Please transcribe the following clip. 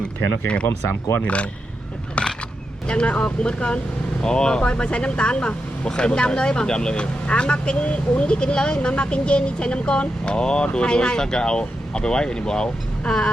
แถมน้ำแข็งให้พร้อมสามก้อนพี่น้อง จังหน่อยออกหมดก่อน อ๋อ บ่ใส่น้ำตาลบ่ บ่ใส่ กินดำเลยบ่ กินดำเลย มากินอุ่นที่กินเลยมากินเย็นนี่ใส่น้ำก้อน อ๋อโดย ให้ สั่งก็เอาไปไว้อันนี้บ่เอา อ่า